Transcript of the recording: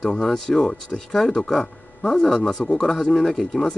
お話をちょっと控えるとか、まずはそこから始めなきゃいけません。